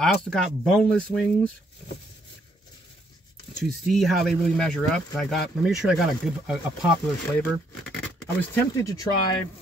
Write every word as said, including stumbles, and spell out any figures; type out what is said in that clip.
I also got boneless wings to see how they really measure up. I got, let me make sure I got a good, a, a popular flavor. I was tempted to try.